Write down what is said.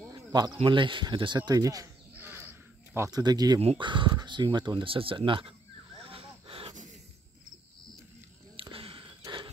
ꯄꯥꯔꯛ ꯑꯃ ꯂꯩ, ꯑꯗ ꯆꯠꯇꯣꯏꯅꯤ꯫ ꯄꯥꯔꯛꯇꯨꯗꯒꯤ ꯑꯃꯨꯛ ꯆꯤꯡ ꯃꯇꯣꯟꯗ ꯆꯠ ꯆꯠꯅ꯫